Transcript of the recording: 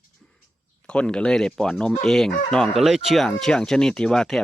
คนก็เลยได้ป้อนนมเองน้องก็เลยเชื่องเชื่องชนิดที่ว่าแทบ